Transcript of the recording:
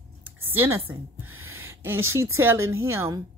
Sentencing. And she telling him